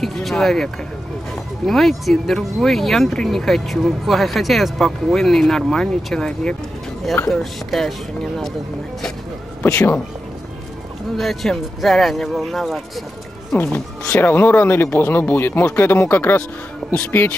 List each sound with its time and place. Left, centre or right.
0.0 s speech: centre
7.7 s speech: centre
9.6 s speech: left
11.1 s speech: centre
14.1 s speech: left